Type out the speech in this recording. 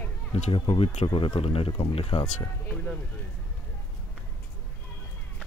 নিজেকে পবিত্র করে তোলেন, এরকম লেখা আছে।